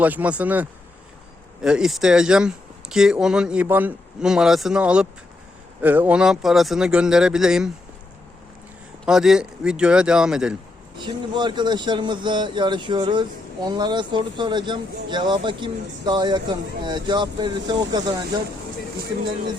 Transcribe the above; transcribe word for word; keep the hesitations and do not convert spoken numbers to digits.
Ulaşmasını e, isteyeceğim ki onun I B A N numarasını alıp e, ona parasını gönderebileyim. Hadi videoya devam edelim. Şimdi bu arkadaşlarımızla yarışıyoruz. Onlara soru soracağım. Cevaba kim daha yakın e, cevap verirse o kazanacak. İsimlerinizi